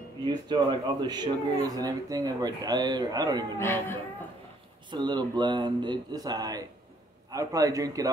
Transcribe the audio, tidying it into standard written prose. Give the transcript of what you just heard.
Used to like all the sugars and everything of our diet, or I don't even know, but it's a little bland. It's alright. I'd probably drink it.